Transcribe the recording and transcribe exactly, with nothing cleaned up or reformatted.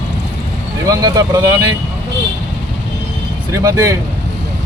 దివంగత ప్రధాని శ్రీమతి.